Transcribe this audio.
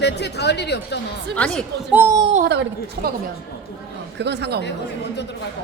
네트에 닿을 일이 없잖아. 아니 오 하다가 이렇게 쳐박으면 그건 상관없는 거지. 먼저 들어갈 거.